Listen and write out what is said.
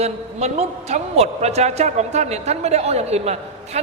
อนมนุษย์ทั้งหมดประชาชาติของท่านเนี่ยท่านไม่ได้เอาอย่างอื่นมาท่าน